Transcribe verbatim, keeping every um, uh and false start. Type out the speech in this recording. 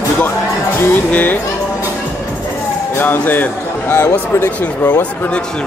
We got Jude here. You know what I'm saying? Alright, what's the predictions, bro? What's the predictions?